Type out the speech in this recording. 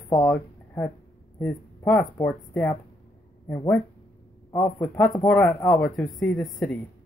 Fogg had his passport stamped and went off with Passepartout and Albert to see the city.